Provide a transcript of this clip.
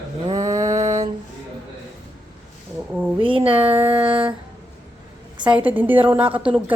Ayan. Uuwi na. Excited, hindi na raw nakatulog.